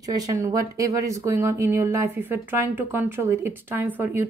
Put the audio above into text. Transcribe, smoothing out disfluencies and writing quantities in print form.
Situation, whatever is going on in your life, if you're trying to control it, it's time for you.